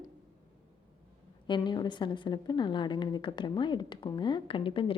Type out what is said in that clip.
எண்ணெயோட சலசலப்பு நல்லா அடங்கினதுக்கப்புறமா எடுத்துக்கோங்க. கண்டிப்பாக இந்த